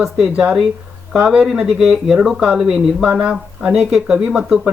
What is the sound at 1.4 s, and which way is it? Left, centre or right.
Speech, centre.